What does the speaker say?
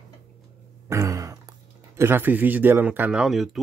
Eu já fiz vídeo dela no canal, no YouTube.